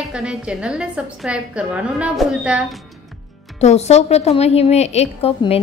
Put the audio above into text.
અને ચેનલને સબસ્ક્રાઈબ કરવાનું ના ભૂલતા. તો સૌપ્રથમ અહીં મેં 1 કપ.